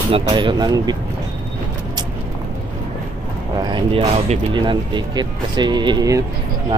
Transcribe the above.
Na tayo ng para hindi na ako bibili ng ticket kasi na.